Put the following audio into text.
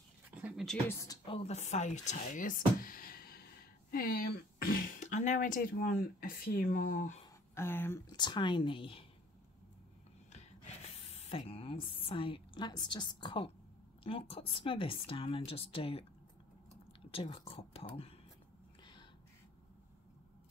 I think we used all the photos. I know I did want a few more tiny things, so let's just cut, I'll cut some of this down and just do a couple.